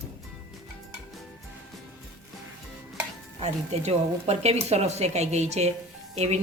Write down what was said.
આ રીતે જો ઉપર કેવી સરસ શેકાઈ ગઈ છે એવી.